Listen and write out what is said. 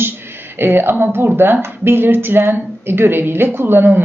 Ama burada belirtilen göreviyle kullanılmış.